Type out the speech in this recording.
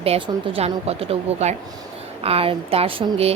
বেসন তো জানো কতটা উপকার, আর তার সঙ্গে।